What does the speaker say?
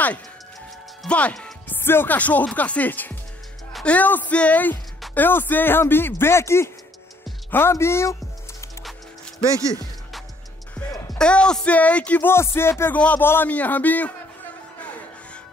Vai, vai, seu cachorro do cacete. Eu sei, Rambinho. Vem aqui. Rambinho. Vem aqui. Eu sei que você pegou uma bola minha, Rambinho.